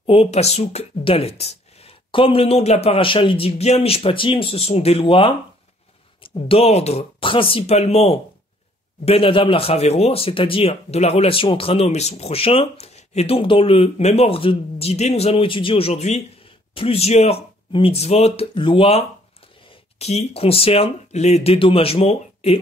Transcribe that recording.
Au Pasuk Dalet. Comme le nom de la paracha l'indique bien, Mishpatim, ce sont des lois d'ordre principalement Ben Adam Lachavero, c'est-à-dire de la relation entre un homme et son prochain. Et donc dans le même ordre d'idées, nous allons étudier aujourd'hui plusieurs mitzvot, lois qui concernent les dédommagements et